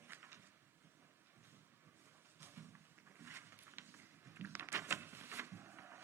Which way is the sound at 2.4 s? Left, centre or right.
Right.